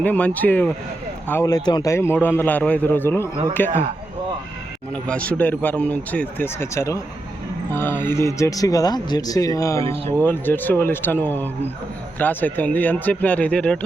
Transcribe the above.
మంచి ఆవులు అయితే ఉంటాయి. 365 రోజులు. ఓకే, మనకు అశు డైరీ ఫారం నుంచి తీసుకొచ్చారు. ఇది జెర్సీ కదా, Jersey Holstein cross అయితే ఉంది. ఎంత చెప్పినారు ఇది రేటు?